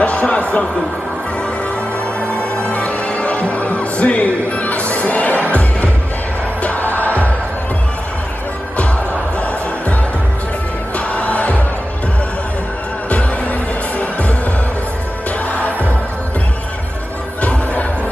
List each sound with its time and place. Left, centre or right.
0.0 s a sound: left
2.1 s music: left
11.0 s music: left
13.1 s music: left
17.4 s music: left